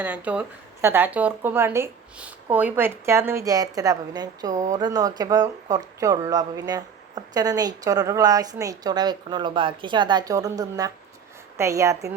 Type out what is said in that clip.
ഞാൻ സദാ ചോർക്കും വേണ്ടി കോഴി പൊരിക്കാമെന്ന് വിചാരിച്ചതാണ്. അപ്പോൾ പിന്നെ ചോറ് നോക്കിയപ്പോൾ കുറച്ചേ ഉള്ളൂ. അപ്പോൾ പിന്നെ കുറച്ചേരം നെയ്ച്ചോറ്, ഒരു ഗ്ലാസ് നെയ്ച്ചോറേ വെക്കണുള്ളൂ. ബാക്കി സാദാ ചോറും തിന്നാം. തെയ്യാത്തിന്.